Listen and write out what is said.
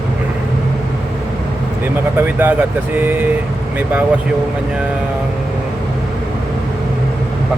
Hindi makatawid dagat kasi may bawas yung kanyang.